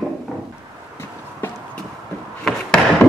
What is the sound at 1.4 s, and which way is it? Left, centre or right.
Clip-clop, left.